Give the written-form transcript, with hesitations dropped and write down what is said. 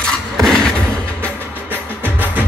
(no speech)